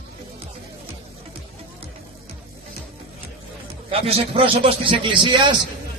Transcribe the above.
Κάποιος εκπρόσωπος της Εκκλησίας.